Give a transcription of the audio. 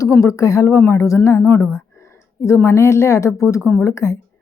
ಬೂದುಗುಂಬಳಕಾಯಿ ಹಲ್ವ ಮಾಡುವುದನ್ನು ನೋಡುವ. ಇದು ಮನೆಯಲ್ಲೇ ಆದ ಬೂದುಗುಂಬಳಕಾಯಿ.